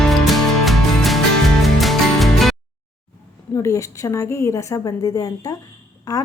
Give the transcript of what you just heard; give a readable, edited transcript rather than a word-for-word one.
ನೋಡಿ ಎಷ್ಟು ಚೆನ್ನಾಗಿ ಈ ರಸ ಬಂದಿದೆ ಅಂತ.